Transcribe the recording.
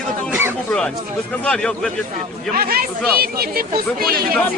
Чтобы убрать. Вы сказали, я вот это ответил. Я А гостиницы Вы будете там?